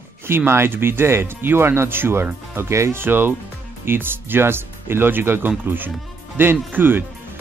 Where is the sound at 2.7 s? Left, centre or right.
Right.